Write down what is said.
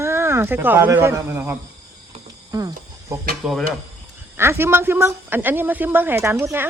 ไส้กรอก ปลาไป วุ้นเส้น แล้วนะครับ พกติดตัวไปแล้ว อ่ะ ซิมเบิ่ง ซิมเบิ่ง อันนี้มาซิมเบิ่งให้อาจารย์วุฒินะ